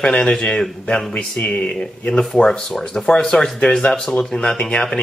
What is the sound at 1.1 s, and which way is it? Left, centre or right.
Speech, left.